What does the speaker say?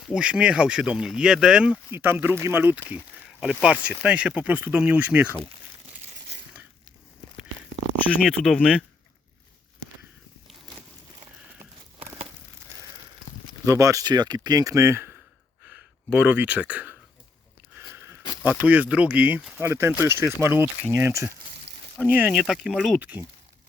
Uśmiechał się do mnie. Jeden i tam drugi malutki. Ale patrzcie, ten się po prostu do mnie uśmiechał. Czyż nie cudowny? Zobaczcie, jaki piękny borowiczek. A tu jest drugi, ale ten to jeszcze jest malutki. Nie wiem czy... A nie, nie taki malutki.